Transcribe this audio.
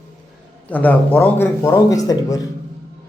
அந்த புறவுக்கு வச்சு தட்டி பாரு.